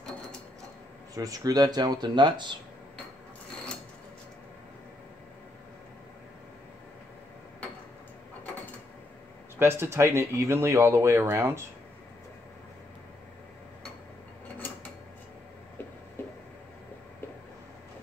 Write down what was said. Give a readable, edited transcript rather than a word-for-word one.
So screw that down with the nuts. It's best to tighten it evenly all the way around.